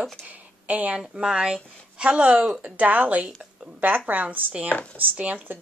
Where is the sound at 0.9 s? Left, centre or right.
Centre; by 4.5 s right.